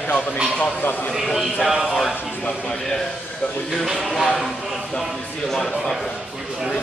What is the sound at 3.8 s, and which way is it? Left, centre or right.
Speech, centre.